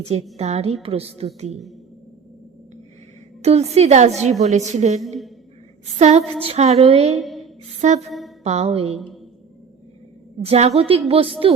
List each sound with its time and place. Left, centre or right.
0.3 s a woman's voice: right
3.4 s a woman's voice: right
7.2 s a sound: centre
7.8 s a woman's voice: right
10.4 s a woman's voice: right